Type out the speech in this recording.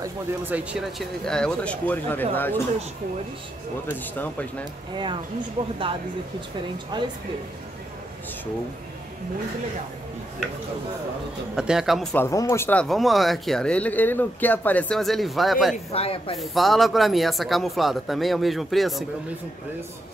Mais modelos aí, tira, outras cores, na verdade. Outras cores. Outras estampas, né? É, uns bordados aqui diferentes. Olha esse preto. Show. Muito legal. Tem a camuflada. Vamos mostrar, vamos aqui. Ele não quer aparecer, mas ele vai aparecer. Ele vai aparecer. Fala pra mim, essa camuflada também é o mesmo preço? Também é o mesmo preço.